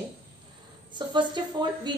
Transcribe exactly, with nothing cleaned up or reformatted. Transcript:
So first of all, we